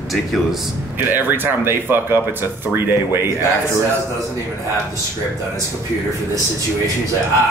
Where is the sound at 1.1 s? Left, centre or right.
Right.